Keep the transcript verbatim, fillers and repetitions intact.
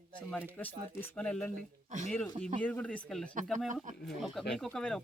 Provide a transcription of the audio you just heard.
So మా request మీరు తీసుకొని వెళ్ళండి. మీరు ఈ మీరు కూడా తీసుకెళ్ళచ్చు. ఇంకా మేము ఒక మీకు ఒకవేళ.